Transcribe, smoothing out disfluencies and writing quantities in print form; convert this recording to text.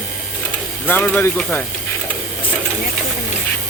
গ্রামের বাড়ি কোথায়? নেত্রকোনা।